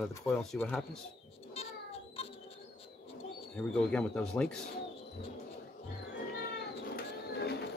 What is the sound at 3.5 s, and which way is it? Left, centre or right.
Speech, centre.